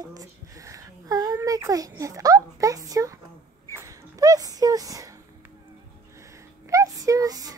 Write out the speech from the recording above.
Oh my goodness. Oh, bless you. Bless you. Bless you.